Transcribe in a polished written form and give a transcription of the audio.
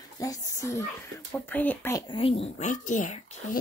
Let's see. We'll put it by Ernie right there, okay?